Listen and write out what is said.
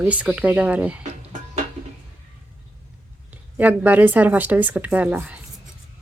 Biscuit খাইতে পারে। একবারে 4-5টা বিস্কুট খাইলা।